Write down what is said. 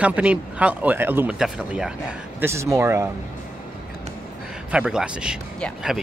Company, how? Oh, aluminum, definitely, yeah. Yeah. This is more fiberglassish. Yeah. Heavy.